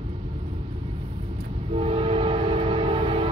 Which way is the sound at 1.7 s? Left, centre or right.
Right.